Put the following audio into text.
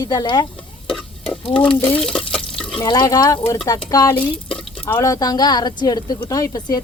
இதில் பூண்டு, மிளகாய், ஒரு தக்காளி அவ்வளோ தாங்க அரைச்சி எடுத்துக்கிட்டோம். இப்போ.